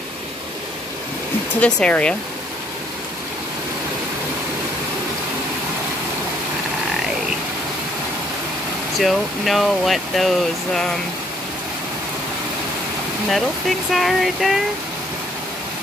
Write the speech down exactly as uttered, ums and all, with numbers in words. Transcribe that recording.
To this area. I don't know what those um, metal things are right there.